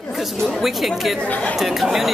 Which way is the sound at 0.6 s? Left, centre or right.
Centre.